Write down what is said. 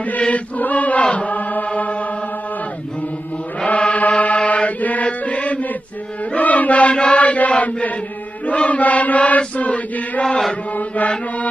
Twubaha n'umurage twimitse, rungano rya mbere, rungano sugira, rungano.